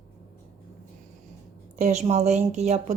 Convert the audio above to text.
Теж маленький, я.